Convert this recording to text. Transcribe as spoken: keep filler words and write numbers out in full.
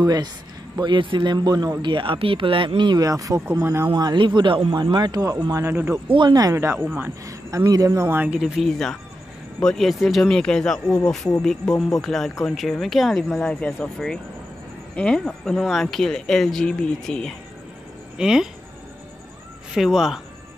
S. But you still them burn out gay. A people like me where I fuck woman and want live with that woman, marry to a woman and do the whole night with that woman. And me them no want get the visa. But you still Jamaica is a homophobic bumbleclad country. We can't live my life here so free. Eh? We don't want to kill L G B T. Eh? For what?